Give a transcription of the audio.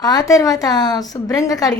ఆ తర్వాత శుభ్రంగా కడిగి.